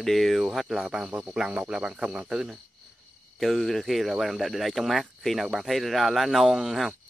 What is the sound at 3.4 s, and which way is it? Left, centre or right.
Speech, centre.